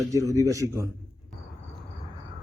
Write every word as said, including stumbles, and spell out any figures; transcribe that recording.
রাজ্যের অধিবাসীগণ।